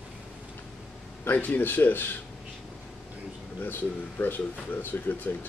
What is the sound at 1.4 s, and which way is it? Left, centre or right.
Speech, left.